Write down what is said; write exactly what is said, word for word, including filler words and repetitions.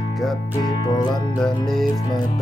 Got people underneath my